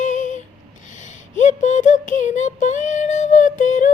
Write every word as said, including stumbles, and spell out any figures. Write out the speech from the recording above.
ಈ ಬದುಕಿನ ಪಯಣವು.